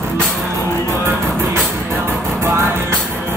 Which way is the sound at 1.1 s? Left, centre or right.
Right.